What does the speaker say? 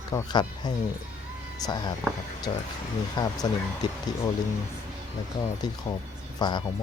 ก็ขัดให้ สะอาดนะครับ จะมีคราบสนิมติดที่โอริงแล้วก็ที่ขอบฝาของหม้อ